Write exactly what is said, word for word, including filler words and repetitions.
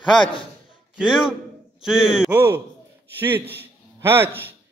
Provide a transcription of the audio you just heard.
Hat, Kill, Chi, Ho, Shit, Hat.